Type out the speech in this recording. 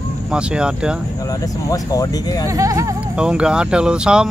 Masih ada. Kalau ada semua skodi kayak. Oh, nggak ada loh. Saya.